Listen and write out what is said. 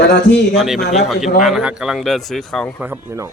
จ้าหน้าที่ ตอนนี้เมื่อกี้เขากินปลานะครับกำลังเดินซื้อของนะครับพี่น้อง